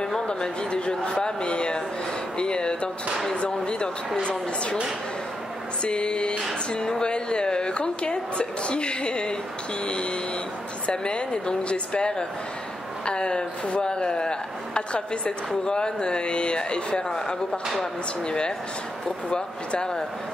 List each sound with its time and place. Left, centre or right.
0.3 s a woman's voice: left
5.9 s a woman's voice: left
18.2 s a woman's voice: left